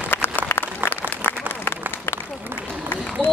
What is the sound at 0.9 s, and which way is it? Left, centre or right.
Applause, left.